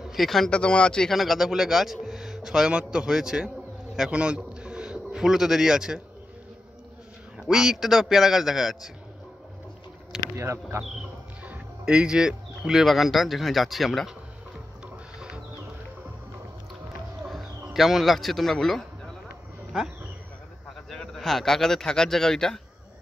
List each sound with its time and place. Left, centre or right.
0.0 s speech: centre
0.5 s speech: centre
1.1 s a man's voice: centre
7.3 s speech: centre
10.3 s speech: right
11.8 s speech: centre
15.1 s music: centre
17.3 s speech: centre
20.9 s speech: centre